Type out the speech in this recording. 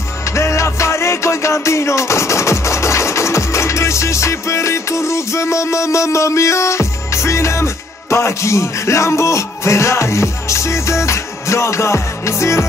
Nell'affare coi Gambino. Treshin shqipe rritur rrugëve, mama, mama mia. Finem, Paki, Lambo, Ferrari, Shitet, Droga, Nxirre.